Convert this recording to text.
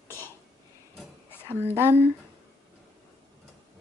이렇게 3단.